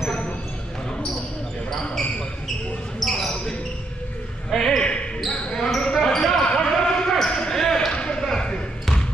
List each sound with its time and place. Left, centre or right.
3.0 s basketball bounce: centre
4.5 s basketball bounce: centre
7.9 s a sound: centre